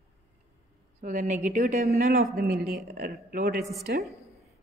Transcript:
So the negative terminal of the load resistor.